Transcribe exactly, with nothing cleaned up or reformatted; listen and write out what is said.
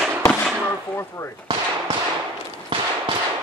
Zero four three.